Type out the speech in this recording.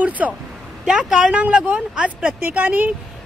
उरचो. त्या कारणाक लागून आज प्रत्येकानी.